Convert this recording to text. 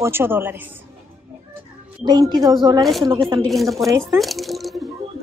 $8. $22 es lo que están pidiendo por esta.